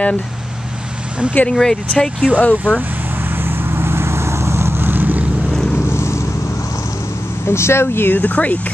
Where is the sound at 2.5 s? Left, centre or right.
Right.